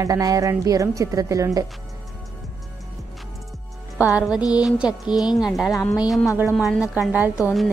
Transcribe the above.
നടനായ രൺബീറും ചിത്രത്തിലുണ്ട്. പാർവതിയെയും ചക്കിയെയും കണ്ടാൽ അമ്മയും മകളുമാണെന്ന് കണ്ടാൽ തോന്നുന്നില്ല.